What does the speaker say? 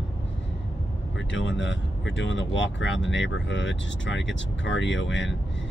We're doing the walk around the neighborhood, just trying to get some cardio in.